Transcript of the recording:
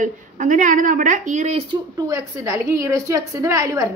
അങ്ങനെയാണ് നമ്മുടെ E raise to to എക്സിന്റെ അല്ലെങ്കിൽ E raise to എക്സിന്റെ വാല്യൂ വരുന്നത്.